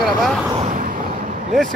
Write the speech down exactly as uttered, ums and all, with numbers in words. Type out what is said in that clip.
Gravar. Nesse